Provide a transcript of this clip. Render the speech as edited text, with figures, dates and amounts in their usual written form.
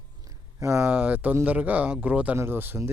తొందరగా గ్రోత్ అనేది వస్తుంది.